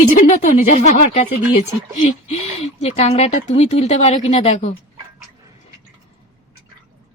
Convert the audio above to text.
জন্য তনুজার বাবার কাছে দিয়েছি যে কাঁকড়াটা তুমি তুলতে পারো কিনা দেখো।